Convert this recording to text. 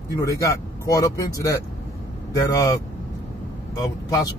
You know, they got caught up into that